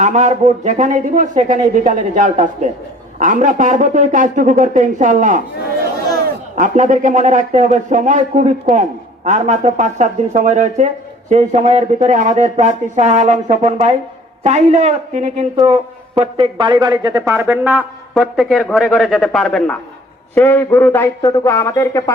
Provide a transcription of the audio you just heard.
আমার ভোট যেখানেই দিব সেখানেই বিকালে রেজাল্ট আসবে। আমরা পারবো তো এই কাজটুকু করতে ইনশাআল্লাহ। আপনাদেরকে মনে রাখতে হবে সময় খুবই কম, আর মাত্র 5-7 দিন সময় রয়েছে। সেই সময়ের ভিতরে আমাদের প্রার্থী শাহ আলম স্বপন ভাই চাইলেও তিনি কিন্তু প্রত্যেক বাড়ি বাড়ি যেতে পারবেন না, প্রত্যেকের ঘরে ঘরে যেতে পারবেন না। সেই গুরু দায়িত্বটুকু আমাদেরকে।